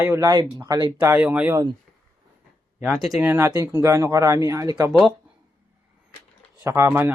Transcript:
Tayo live, naka-live tayo ngayon. Yan, titingnan natin kung gaano karami ang alikabok sa kama.